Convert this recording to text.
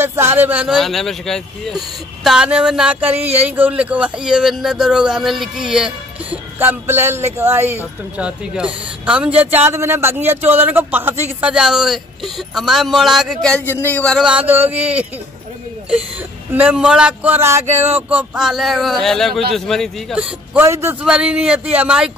सारे बहनों। थाने में शिकायत की है? थाने में ना करी, यही को लिखवाई है, मैंने दरोगा ने लिखी है, कंप्लेन लिखवाई। अब तुम चाहती क्या? हम जो चाहते मैंने भंगिया चौधरी को फांसी की सजा हो, हमारे मोड़ा के कैसी जिंदगी बर्बाद होगी। मैं मोड़ा को राखे वो को पाले वो। पहले कोई दुश्मनी थी क्या? कोई दुश्मनी नहीं थी हमारी।